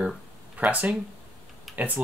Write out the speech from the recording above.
Pressing, it's